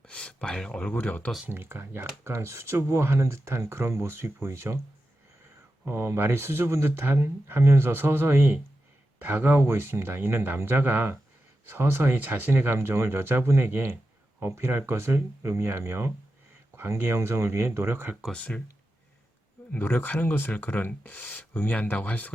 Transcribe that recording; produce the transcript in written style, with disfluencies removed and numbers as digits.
말 얼굴이 어떻습니까? 약간 수줍어하는 듯한 그런 모습이 보이죠? 말이 수줍은 듯한 하면서 서서히 다가오고 있습니다. 이는 남자가 서서히 자신의 감정을 여자분에게 어필할 것을 의미하며 관계 형성을 위해 노력하는 것을 그런 의미한다고 할 수가.